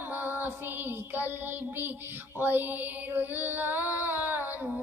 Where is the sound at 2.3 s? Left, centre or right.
Right.